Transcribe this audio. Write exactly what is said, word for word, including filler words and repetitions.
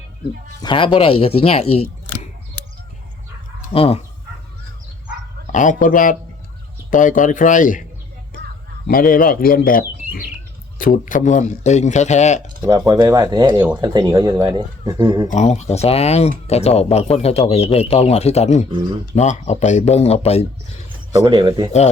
หาบ่ได้ก็สิยากอีกอ้อเอาเพิ่นว่าปล่อยก่อนใคร ไม่ได้ลอกเลียนแบบสูตรคำนวณเองแท้ ว่าปล่อยไว้ว่าแท้เดี๋ยวท่านใส่หนีเขาอยู่ว่านี่ ๆเอากระสร้างกระเจ้าบางคนเขาเจ้าก็อยากได้ต้องวดที่กัน อืม เนาะเอาไปเบิ่งเอาไป ตรงก็เด็กเลยติ เออ